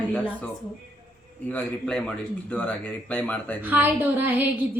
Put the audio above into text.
ಇಲ್ಲ. ಸೊ ಇವಾಗ ರಿಪ್ಲೈ ಮಾಡಿ, ಇಷ್ಟು ಡೋರಾಗೆ ರಿಪ್ಲೈ ಮಾಡ್ತಾ ಇದ್ದೀನಿ. ಹಾಯ್ ಡೋರಾ, ಹೇಗಿದ್ದೀಯಾ?